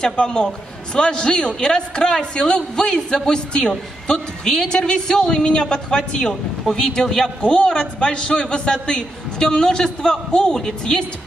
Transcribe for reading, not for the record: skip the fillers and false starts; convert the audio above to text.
Помог, сложил и раскрасил, и ввысь запустил. Тут ветер веселый меня подхватил. Увидел я город с большой высоты, в нем множество улиц, есть.